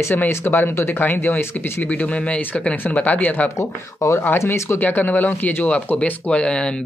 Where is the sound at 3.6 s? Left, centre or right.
Left.